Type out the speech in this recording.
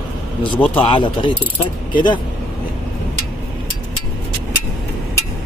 نظبطها على طريقه الفك كده.